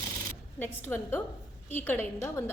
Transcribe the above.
Next ಬಂದು ಈ ಕಡೆಯಿಂದ ಒಂದು.